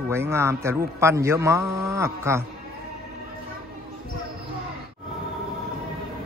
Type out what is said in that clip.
วยงามแต่รูปปั้นเยอะมากค่ะ